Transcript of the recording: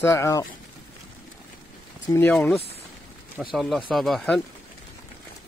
الساعة 8:30 ما شاء الله صباحا.